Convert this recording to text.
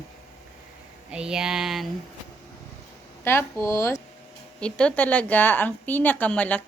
Ayan. Tapos, ito talaga ang pinakamalaki.